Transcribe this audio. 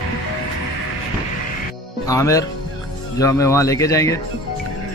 आमिर जो हमें वहाँ लेके जाएंगे।